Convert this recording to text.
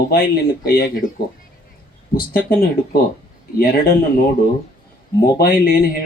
Mobile ನಿನ್ನ ಕೈಯಾಗ ಹಿಡ್ಕೊ, ಪುಸ್ತಕನ ಹಿಡ್ಕೊ, ಎರಡನ್ನು ನೋಡು. ಮೊಬೈಲ್ ಏನು.